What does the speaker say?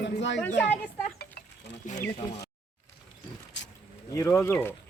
కొనసాగిస్తా. ఈరోజు